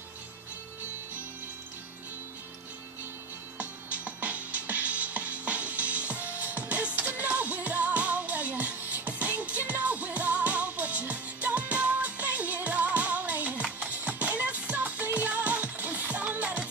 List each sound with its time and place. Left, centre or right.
3.5 s music: right